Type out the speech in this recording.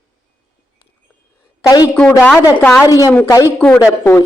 கைகூடாத காரியம் கைகூடப் போகிறது.